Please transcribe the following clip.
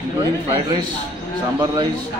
Including fried rice, sambar rice.